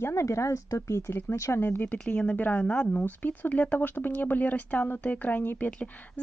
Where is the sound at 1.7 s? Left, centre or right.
Left.